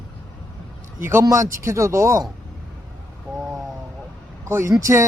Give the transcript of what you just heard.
이것만 지켜줘도 그 인체.